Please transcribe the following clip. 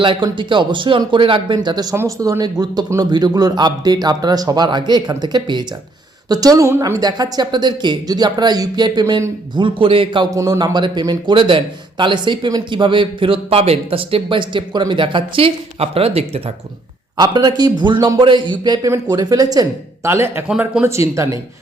আইকনটিকে অবশ্যই অন করে রাখবেন, যাতে সমস্ত ধরনের গুরুত্বপূর্ণ ভিডিওগুলোর আপডেট আপনারা সবার আগে এখান থেকে পেয়ে যান। তো চলুন, আমি দেখাচ্ছি আপনাদেরকে, যদি আপনারা ইউপিআই পেমেন্ট ভুল করে কোনো নাম্বারে পেমেন্ট করে দেন, তাহলে সেই পেমেন্ট কিভাবে ফেরত পাবেন তা step by step করে আমি দেখাচ্ছি, আপনারা দেখতে থাকুন। আপনারা কি ভুল নম্বরে ইউপিআই পেমেন্ট করে ফেলেছেন? তাহলে এখন আর কোনো চিন্তা নেই।